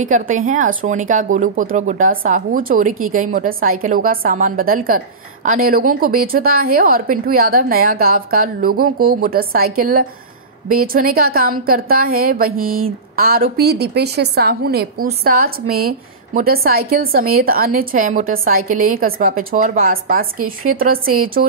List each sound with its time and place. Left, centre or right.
0.0 s a woman's voice: right